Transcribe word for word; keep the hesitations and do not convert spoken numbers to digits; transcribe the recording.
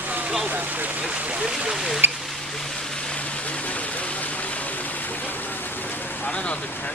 I don't know if the.